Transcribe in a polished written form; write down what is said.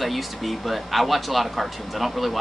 I used to be, but I watch a lot of cartoons. I don't really watch.